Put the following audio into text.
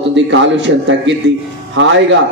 కాలుష్యం తగ్గిద్ది, హాయిగా.